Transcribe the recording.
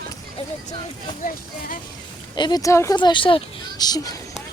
Evet arkadaşlar. Evet arkadaşlar. Şimdi.